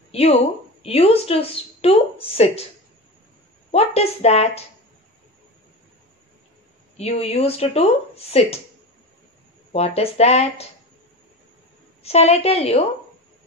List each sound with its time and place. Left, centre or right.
0.1 s a woman's voice: left
3.7 s speech: left
7.0 s speech: left
9.7 s speech: left
12.0 s speech: left